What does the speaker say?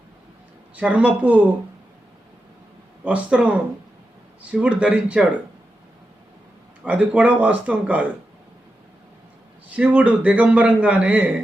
చర్మపు వస్త్రం శివుడు ధరించాడు, అది కూడా వాస్తవం కాదు. శివుడు దిగంబరంగానే.